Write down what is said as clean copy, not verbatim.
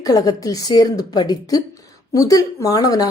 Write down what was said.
கழகத்தில் சேர்ந்து படித்து முதல் மாணவனாக.